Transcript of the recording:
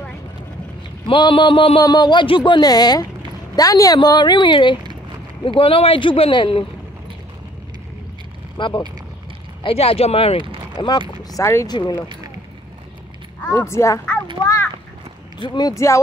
Mọ, mọ, mọ, mọ, mọ, wọ djugbo nẹ. Daniel, mọ rhivwin rhe. Mi guọnọ wa djugbo nẹ nu. Má bọ̀. Ẹ jẹ́ a jọ máa rìn. Ẹ má sáré jù mí lọ. Mudia. Mudia.